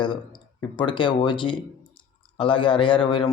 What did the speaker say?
ఇప్పటికే ఓజీ అలాగే హరిహర.